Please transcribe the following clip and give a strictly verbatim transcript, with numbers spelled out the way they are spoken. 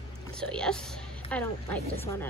So yes, I don't like this one.